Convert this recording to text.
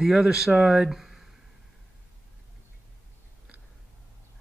The other side.